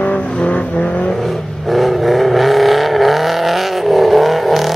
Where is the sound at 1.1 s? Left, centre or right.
Centre.